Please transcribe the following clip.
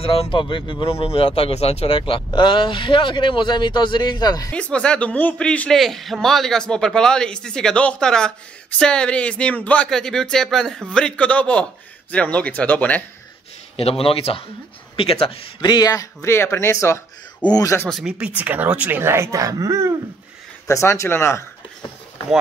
Zraven pa bi brum brum, ja, tako Sančo rekla. Ja, gremo zdaj mi to zrihtat. Mi smo zdaj domov prišli, malega smo pripeljali iz tistega dohtara, vse je v redu z njim, dvakrat je bil cepljen, vritko dobo, oziroma nogico je dobo, ne? Je dobil nogico? Pikeca. Vrije je prinesel. Zdaj smo si mi picike naročili, glejte. Ta Sančilena. Moja.